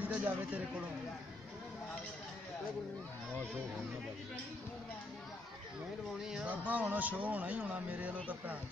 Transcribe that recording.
تے جاوے تیرے کولوں۔ بابا ہن شو ہونا ای ہونا میرے ولوں تاں بھین۔